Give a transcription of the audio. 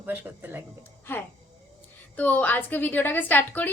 অভ্যাস করতে লাগবে। হ্যাঁ, তো আজকে ভিডিওটাকে স্টার্ট করি।